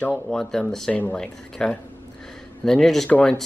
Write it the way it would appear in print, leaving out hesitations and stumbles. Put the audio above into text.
Don't want them the same length, okay? And then you're just going